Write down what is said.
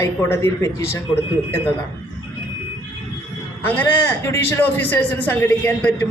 ഹൈക്കോടതിയിൽ പെറ്റീഷൻ കൊടുത്തു എന്നതാണ്. അങ്ങനെ ജുഡീഷ്യൽ ഓഫീസേഴ്സിന് സംഘടിക്കാൻ പറ്റും.